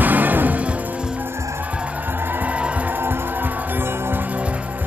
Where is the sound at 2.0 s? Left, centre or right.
Right.